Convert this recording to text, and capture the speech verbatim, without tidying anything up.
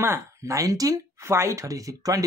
Nineteen pi thirty six twenty.